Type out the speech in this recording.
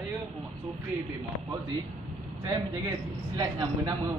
Saya Muhammad Sofi bin Muhammad Fauzi. Saya menjaga silat yang bernama.